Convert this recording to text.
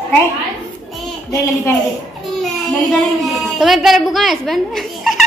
दे लली पहने दे, लली पहने। तुम्हें पहले बुका है हस्बैंड।